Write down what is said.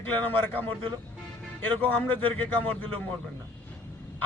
দেখলেন আমার কামড় দিল, এরকম আপনাদেরকে কামড় দিলেও মরবেন না।